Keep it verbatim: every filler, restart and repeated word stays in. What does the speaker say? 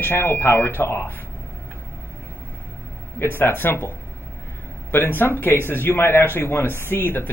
Channel power to off. It's that simple. But in some cases, you might actually want to see that the